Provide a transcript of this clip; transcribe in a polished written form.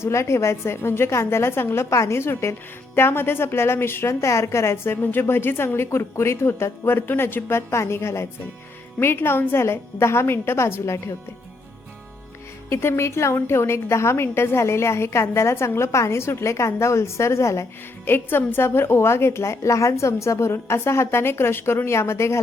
बाजूला ठेवायचं आहे, म्हणजे कांद्याला चांगलं पाणी सुटेल. त्यामध्येच आपल्याला मिश्रण तयार करायचं आहे, म्हणजे भजी चांगली कुरकुरीत होतात. वरतून अजिबात पाणी घालायचं नाही. मीठ लावून झालंय, 10 मिनटं बाजूला ठेवते. इथे मीठ लावून ठेवून एक 10 मिनटं झालेले आहे. कांद्याला चांगलं पाणी सुटलंय, कांदा ओलसर झालाय. एक चमचाभर ओवा घेतलाय, लहान चमचा भरून असा हाताने क्रश करून यामध्ये घालायचा.